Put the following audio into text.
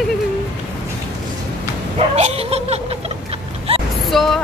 So